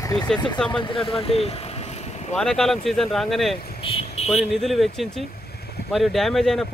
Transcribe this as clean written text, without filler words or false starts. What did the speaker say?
ఈ సెస్కు సంబంధించినటువంటి వానాకాలం సీజన్ రాగానే కొన్ని నిధులు వెచ్చించి మరియు డ్యామేజ్ అయిన